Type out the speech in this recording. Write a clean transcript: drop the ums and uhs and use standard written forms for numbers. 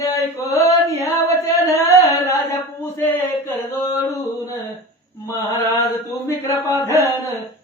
Icon या वचन राजा पुसे कर जोडून, महाराज तुम्ही कृपाधन.